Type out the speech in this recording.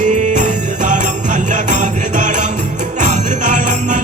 താകൃതാളം നല്ല താകൃതാളം, താകൃതാളം.